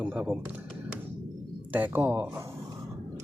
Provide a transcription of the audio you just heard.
ครับผม แต่ก็